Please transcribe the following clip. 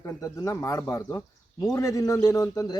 ಅಂತದನ್ನ ಮಾಡಬಾರ್ದು. ಮೂರನೇದು ಇನ್ನೊಂದೇನು ಅಂತಂದರೆ.